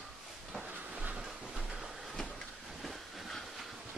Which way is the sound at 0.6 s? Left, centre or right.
Right.